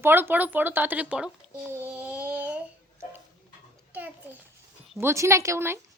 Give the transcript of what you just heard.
পড়ো পড়ো পড়ো, তাড়াতাড়ি পড়ো। বলছি না কেউ নাই।